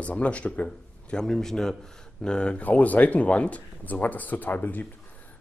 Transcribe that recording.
Sammlerstücke. Die haben nämlich eine graue Seitenwand und sowas ist total beliebt.